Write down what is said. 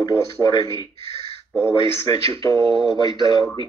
Budu otvoreni, sve ću to da.